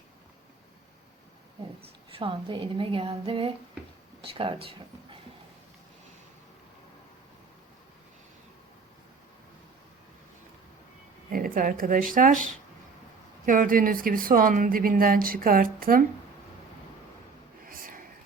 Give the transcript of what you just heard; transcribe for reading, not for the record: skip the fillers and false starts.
Evet, şu anda elime geldi ve çıkartıyorum. Evet arkadaşlar, gördüğünüz gibi soğanın dibinden çıkarttım.